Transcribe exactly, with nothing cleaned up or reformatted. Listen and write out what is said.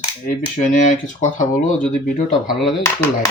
এই বিষয় নিয়ে কিছু কথা বলবো। যদি ভিডিওটা ভালো লাগে একটু লাইক।